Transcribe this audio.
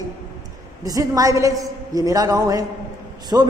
This is my village, ये मेरा गांव है। सो।